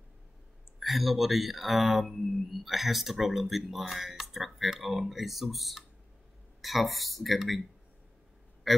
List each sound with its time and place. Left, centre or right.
0.7 s speech: centre
8.6 s a man's voice: centre